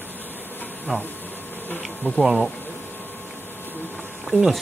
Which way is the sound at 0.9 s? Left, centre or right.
Right.